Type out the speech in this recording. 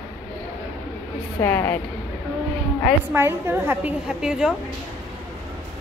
Sad. अरे smile करो, happy happy हो जाओ।